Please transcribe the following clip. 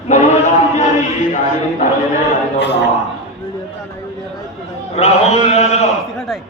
मनोज पुजारी. गाडी टाकलेल्या गाडीजवळ जावा. राहुल यादव.